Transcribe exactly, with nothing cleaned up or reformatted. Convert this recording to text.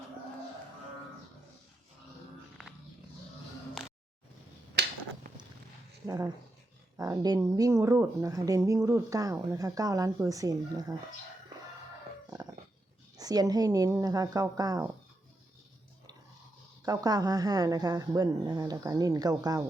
นะคะ เด่นวิ่งรูดนะคะ เด่นวิ่งรูดเก้านะคะเก้าล้านเปอร์เซ็นต์นะคะ เซียนให้เน้นนะคะเก้าเก้า เก้าเก้าห้าห้านะคะ เบิ้ลนะคะ แล้วก็เน้นเก้าเก้า